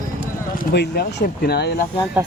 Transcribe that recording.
बैल शर्ती ना.